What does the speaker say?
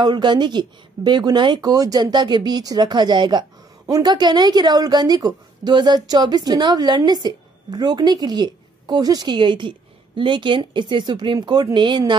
राहुल गांधी की बेगुनाही को जनता के बीच रखा जाएगा। उनका कहना है कि राहुल गांधी को 2024 चुनाव लड़ने से रोकने के लिए कोशिश की गई थी, लेकिन इसे सुप्रीम कोर्ट ने।